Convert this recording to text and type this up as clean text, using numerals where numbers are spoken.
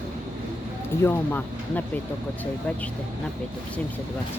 Йома, напиток оцей, бачите, напиток 72.